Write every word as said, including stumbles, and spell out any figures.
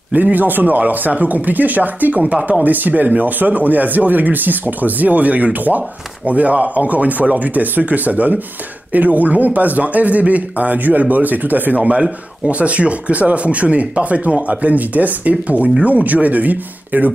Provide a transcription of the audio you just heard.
Les nuisances sonores, alors c'est un peu compliqué, chez Arctic on ne parle pas en décibels, mais en son, on est à zéro virgule six contre zéro virgule trois. On verra encore une fois lors du test ce que ça donne. Et le roulement, on passe d'un F D B à un dual ball, c'est tout à fait normal. On s'assure que ça va fonctionner parfaitement à pleine vitesse et pour une longue durée de vie. Et le